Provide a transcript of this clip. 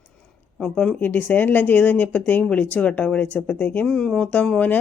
അപ്പം ഈ ഡിസൈനെല്ലാം ചെയ്ത് കഴിഞ്ഞപ്പോഴത്തേക്കും വിളിച്ചു കേട്ടോ. വിളിച്ചപ്പോഴത്തേക്കും മൂത്ത മോന്.